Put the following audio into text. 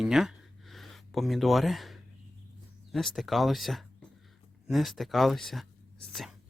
Помідори не стикалося з цим.